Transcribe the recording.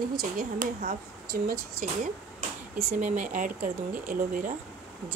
नहीं चाहिए, हमें हाफ चम्मच ही चाहिए। इसे में मैं ऐड कर दूँगी एलोवेरा।